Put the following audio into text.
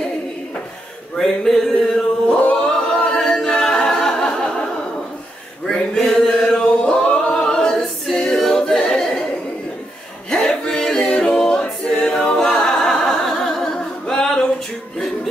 Bring me little water now. Bring me little water still day. Every little once in a while. Why don't you bring me